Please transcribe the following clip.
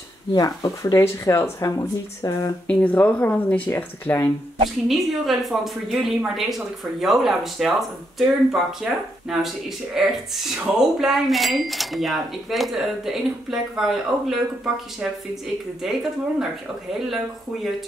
Ja, ook voor deze geldt. Hij moet niet in de droger, want dan is hij echt te klein. Misschien niet heel relevant voor jullie, maar deze had ik voor Jola besteld. Een turnpakje. Nou, ze is er echt zo blij mee. Ja, ik weet, de enige plek waar je ook leuke pakjes hebt, vind ik de Decathlon. Daar heb je ook hele leuke, goede